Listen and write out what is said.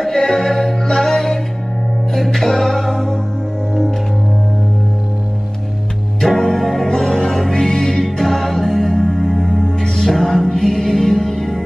Head like a cloud. Don't worry, darling, 'cause I'm here.